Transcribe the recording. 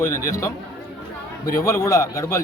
భోజనం చేస్తాం. మీరు ఎవరు కూడా గడబలు.